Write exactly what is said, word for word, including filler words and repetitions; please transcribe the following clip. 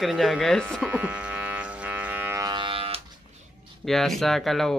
Maskernya guys. Biasa kalau.